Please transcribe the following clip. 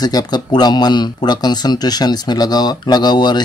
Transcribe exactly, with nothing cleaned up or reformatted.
कि आपका पूरा मन, पूरा कंसंट्रेशन इसमें लगा लगा हुआ रहे।